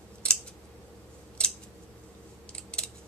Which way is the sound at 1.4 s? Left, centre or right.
Centre.